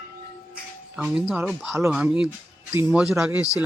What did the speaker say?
এখন কিন্তু আরও ভালো। আমি 3 বছর আগে এসেছিলাম।